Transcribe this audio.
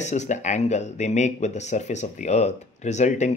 S is the angle they make with the surface of the earth, resulting